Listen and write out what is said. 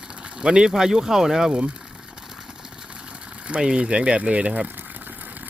วันนี้พายุเข้านะครับผม ไม่มีแสงแดดเลยนะครับ